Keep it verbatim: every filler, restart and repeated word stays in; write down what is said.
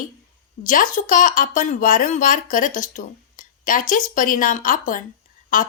ज्या चुका आपण वारंवार करत असतो त्याचेच परिणाम आपण.